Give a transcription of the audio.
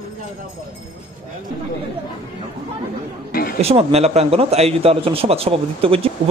এ সময় মেলা প্রাঙ্গণত আয়োজিত আলোচনা সভাত সভাপতিত্ব গইজ্জে।